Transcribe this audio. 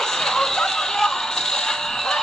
我告诉你了。